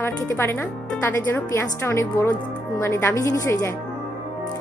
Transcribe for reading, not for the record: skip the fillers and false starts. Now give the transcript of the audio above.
খেতে পারে না, তো তাদের জন্য পেঁয়াজটা অনেক বড় মানে দামি জিনিস হয়ে যায়।